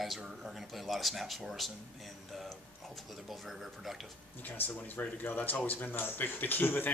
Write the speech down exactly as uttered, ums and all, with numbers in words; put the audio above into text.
Guys are, are gonna play a lot of snaps for us, and, and uh, hopefully they're both very, very productive. You kind of said when he's ready to go. That's always been the, the, the key with him.